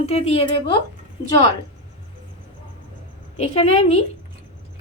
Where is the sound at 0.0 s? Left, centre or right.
Centre.